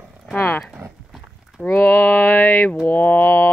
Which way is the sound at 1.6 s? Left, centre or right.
Left.